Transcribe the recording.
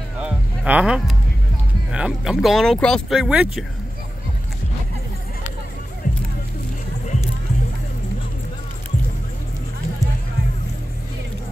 Uh-huh. I'm going on across the street with you.